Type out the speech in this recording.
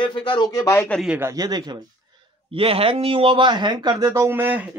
बेफिक्र होके बाय करिएगा। ये देखें भाई, ये हैंग नहीं हुआ हुआ, हैंग कर देता हूं मैं।